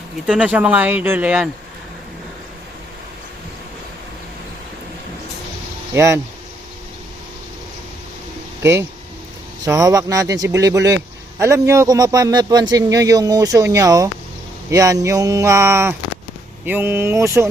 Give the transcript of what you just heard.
Ito na siya mga idol, ayan. Ayan. Okay. So hawak natin si Buli-Buli. Alam nyo, kung mapapansin nyo yung nguso niya, oh. Yan, yung nguso.